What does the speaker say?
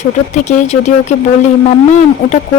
ছোটোর থেকে যদি ওকে বলি মাম্মা ওটা।